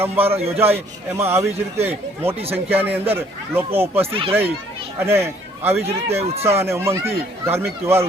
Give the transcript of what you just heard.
વારંવાર યોજાય, એમાં આવી જ રીતે મોટી સંખ્યાની અંદર લોકો ઉપસ્થિત રહી અને આવી જ રીતે ઉત્સાહ અને ઉમંગથી ધાર્મિક તહેવાર.